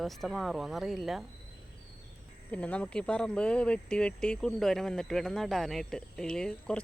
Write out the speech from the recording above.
അവസ്ഥ മാറുമോയെന്നറിയില്ല. പിന്നെ നമുക്ക് ഈ പറമ്പ് വെട്ടി വെട്ടി കൊണ്ടുവരാൻ വന്നിട്ട് വേണം നടാനായിട്ട്. അതിൽ കുറച്ച്.